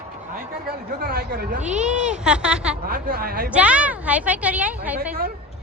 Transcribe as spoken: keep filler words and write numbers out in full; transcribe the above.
હાય કર ખાલી, જો તાર હાય કરે છે. ઈ. હાથ હાય. જા, હાઈફાઈ કરી આય, હાઈફાઈ. કર.